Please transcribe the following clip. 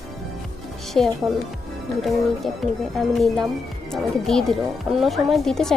সে এখন vitamin E cap নেবে, আমি নিলাম, আমাকে দিয়ে দিল। অন্য সময় দিতে চায়।